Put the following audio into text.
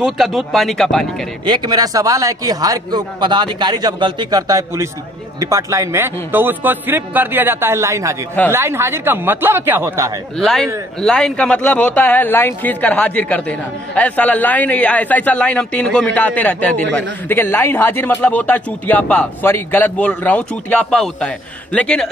दूध का दूध पानी का पानी करे। एक मेरा सवाल है कि हर पदाधिकारी जब गलती करता है police depart line में तो उसको सिर्फ कर दिया जाता है लाइन हाजिर। हाँ। लाइन हाजिर का मतलब क्या होता है? लाइन का मतलब होता है लाइन खींच कर हाजिर कर देना। ऐसा लाइन, ऐसा ऐसा लाइन हम तीन को मिटाते रहते हैं दिन भर। देखिए लाइन हाजिर मतलब होता है चूतियापा, सॉरी गलत बोल रहा हूँ, चूतियापा होता है। लेकिन।